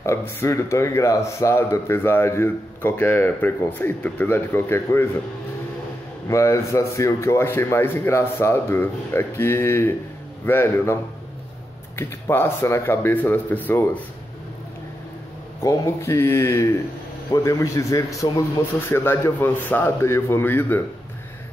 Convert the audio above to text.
Absurdo, tão engraçado, apesar de qualquer preconceito, apesar de qualquer coisa. Mas assim, o que eu achei mais engraçado é que, velho, o que que passa na cabeça das pessoas? Como que podemos dizer que somos uma sociedade avançada e evoluída?